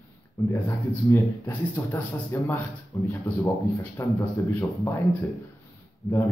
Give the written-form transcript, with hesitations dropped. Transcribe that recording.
Und er sagte zu mir, das ist doch das, was ihr macht. Und ich habe das überhaupt nicht verstanden, was der Bischof meinte. Und dann habe